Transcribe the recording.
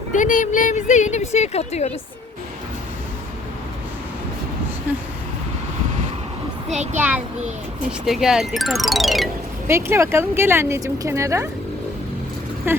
Deneyimlerimize yeni bir şey katıyoruz. İşte geldik. İşte geldik, hadi binelim. Bekle bakalım, gel anneciğim kenara.